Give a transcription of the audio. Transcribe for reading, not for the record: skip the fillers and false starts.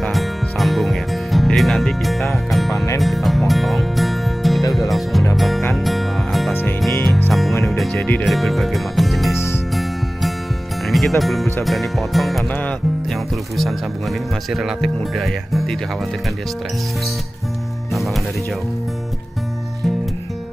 Sambung ya. Jadi nanti kita akan panen, kita potong, kita udah langsung mendapatkan atasnya ini sambungan yang udah jadi dari berbagai macam jenis. Nah, ini kita belum bisa berani potong karena yang terubusan sambungan ini masih relatif muda ya. Nanti dikhawatirkan dia stres. Penampakan dari jauh.